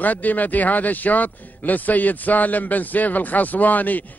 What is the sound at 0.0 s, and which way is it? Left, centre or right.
A man's voice, left.